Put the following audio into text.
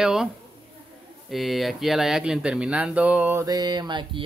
Aquí a la Jacqueline terminando de maquillar.